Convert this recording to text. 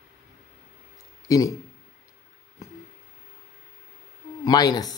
ഇനി മൈനസ്.